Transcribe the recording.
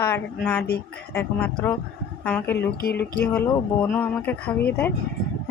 আর না দিক, একমাত্র আমাকে লুকিয়ে লুকিয়ে হলেও বোনও আমাকে খাইয়ে দেয়।